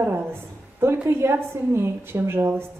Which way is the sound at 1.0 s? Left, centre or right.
Right.